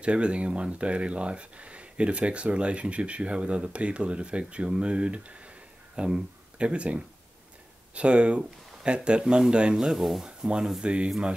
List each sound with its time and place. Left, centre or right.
0.0 s speech: right; by 10.2 s centre
10.2 s speech: centre